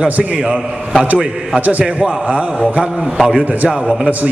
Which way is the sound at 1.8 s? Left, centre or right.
Right.